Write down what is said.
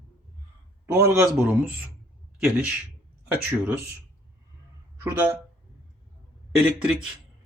Doğalgaz borumuz geliş açıyoruz. Şurada elektrik.